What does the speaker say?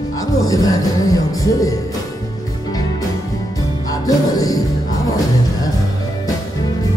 I'm going back to New York City. I do believe I've had enough.